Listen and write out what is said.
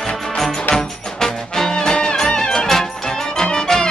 (no speech)